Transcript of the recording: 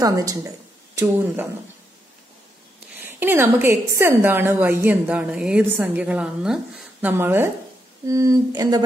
തന്നിട്ടുണ്ട്, 2 എന്ന് തന്നു. ഇനി നമുക്ക് എക്സ് എന്താണ്, വൈ എന്താണ്, ഏത് സംഖ്യകളാണെന്ന് നമ്മൾ എന്താ.